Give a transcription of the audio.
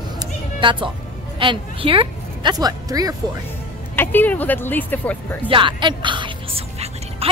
That's all. And here, that's what, 3 or 4? I think it was at least the fourth person. Yeah, and I feel so validated.